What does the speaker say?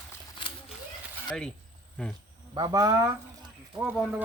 Ready. বাবা, ও বন্ধ।